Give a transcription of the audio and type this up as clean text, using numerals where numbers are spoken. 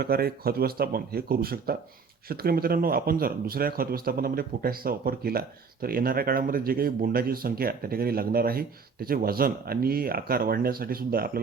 प्रकारे खत व्यवस्थापन हे करू शकता. शेतकरी मित्रांनो, आपण जर दुसऱ्या खत व्यवस्थापनामध्ये पोटॅशचा वापर केला तर येणाऱ्या काळामध्ये जे काही बोंडाची संख्या त्या ठिकाणी लागणार आहे, त्याचे वजन आणि आकार वाढण्यासाठी सुद्धा आपल्याला.